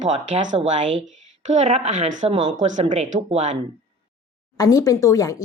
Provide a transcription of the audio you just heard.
พอดแคสต์ไว้ เพื่อรับอาหารสมองคนสำเร็จทุกวัน อันนี้เป็นตัวอย่าง